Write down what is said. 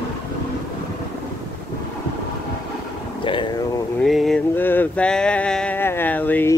Down in the valley.